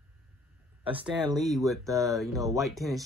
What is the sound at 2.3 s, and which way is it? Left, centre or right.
Speech, centre.